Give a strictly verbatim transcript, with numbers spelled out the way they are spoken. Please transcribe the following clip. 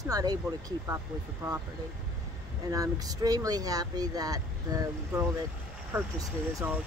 Not able to keep up with the property. And I'm extremely happy that the girl that purchased it is all.